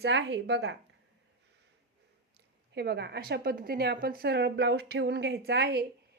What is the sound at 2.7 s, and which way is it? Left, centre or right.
A woman's voice, right.